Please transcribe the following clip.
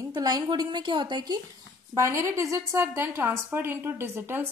तो line coding में क्या होता है कि binary digits are then transferred into digital।